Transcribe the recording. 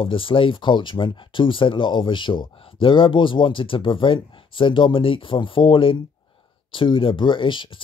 Of the slave coachman Toussaint Louverture. The rebels wanted to prevent Saint Dominique from falling to the British.